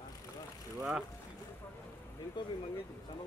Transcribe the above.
वाह। इनको भी मंगे।